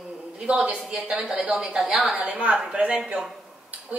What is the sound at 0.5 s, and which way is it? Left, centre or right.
A woman's voice, right.